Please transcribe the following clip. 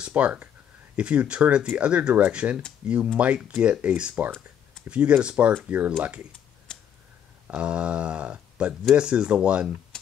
Spark. If you turn it the other direction, you might get a spark. If you get a spark, you're lucky. But this is the one.